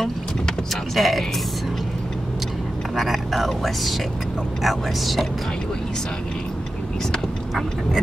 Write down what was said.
That I'm not a West chick. A West chick. Nah, you a East Side gang. You East Side.